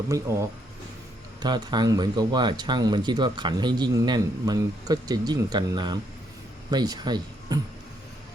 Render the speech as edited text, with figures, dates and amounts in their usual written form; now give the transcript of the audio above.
ไม่ออก ท่าทางเหมือนกับว่าช่างมันคิดว่าขันให้ยิ่งแน่น มันก็จะยิ่งกันน้ำ ไม่ใช่